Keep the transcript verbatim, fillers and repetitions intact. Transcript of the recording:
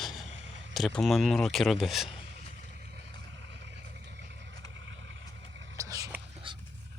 Три, по-моєму, роки робився. Та що у нас?